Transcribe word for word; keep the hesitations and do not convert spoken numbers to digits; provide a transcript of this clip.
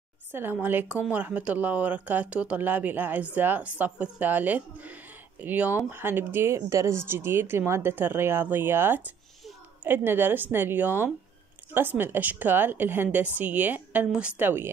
السلام عليكم ورحمة الله وبركاته طلابي الأعزاء، الصف الثالث. اليوم حنبدي بدرس جديد لمادة الرياضيات. عندنا درسنا اليوم رسم الأشكال الهندسية المستوية.